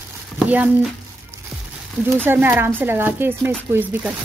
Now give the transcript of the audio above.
ये हम जूसर में आराम से लगा के इसमें स्क्वीज़ भी कर सकते हैं।